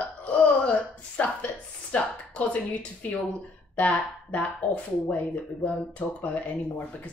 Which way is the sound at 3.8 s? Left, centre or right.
Left.